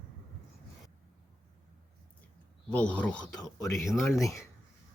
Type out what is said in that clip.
Вал грохота оригінальний.